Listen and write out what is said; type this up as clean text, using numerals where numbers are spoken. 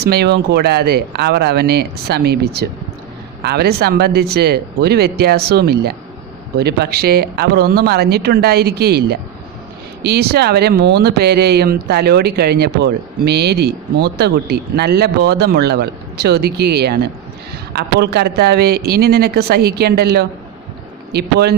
വിസ്മയവും കൂടാതെ അവർ അവനെ സമീപിച്ചു. അവരെ സംബന്ധിച്ച് ഒരു വ്യത്യാസവുമില്ല. ഒരു പക്ഷേ അവർ ഒന്നും അറിഞ്ഞിട്ടുണ്ടായിരിക്കേയില്ല. ഈശോ അവരെ മൂന്ന് പേരെയും തലോടിക്കഴിഞ്ഞപ്പോൾ മേരി, മൂത്ത കുട്ടി, നല്ല ബോധമുള്ളവൾ, ചോദിക്കുകയാണ്, അപ്പോൾ കർത്താവെ, ഇനി നിനക്ക് സഹിക്കേണ്ടല്ലോ, ഇപ്പോൾ.